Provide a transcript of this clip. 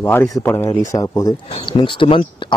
வாரிசு படம் ரிலீஸ் ஆக போகுது நெக்ஸ்ட் மந்த்.